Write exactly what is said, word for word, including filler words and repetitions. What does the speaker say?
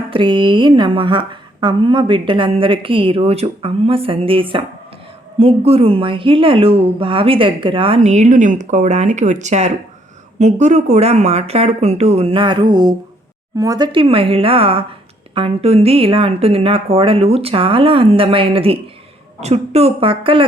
త్రే నమః. అమ్మ బిడ్డలందరికీ ఈరోజు అమ్మ సందేశం. ముగ్గురు మహిళలు బావి దగ్గర నీళ్లు నింపుకోవడానికి వచ్చారు. ముగ్గురు కూడా మాట్లాడుకుంటూ ఉన్నారు. మొదటి మహిళ అంటుంది, ఇలా అంటుంది, నా కోడలు చాలా అందమైనది, చుట్టుపక్కల.